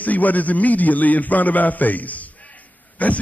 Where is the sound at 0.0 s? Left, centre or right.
Left.